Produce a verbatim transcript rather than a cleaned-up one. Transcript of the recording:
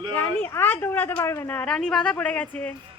রানী আর দৌড়াতে পারবে না, রানী বাঁধা পড়ে গেছে।